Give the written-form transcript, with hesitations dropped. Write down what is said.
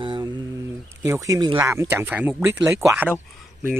Nhiều khi mình làm cũng chẳng phải mục đích lấy quả đâu. Mình.